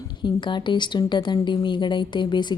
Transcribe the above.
ఇంకా టేస్ట్ ఉంటుందండి మీగడైతే. బేసిక్.